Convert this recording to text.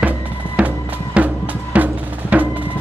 (no speech)